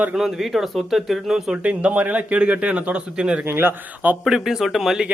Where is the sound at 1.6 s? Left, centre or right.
Right.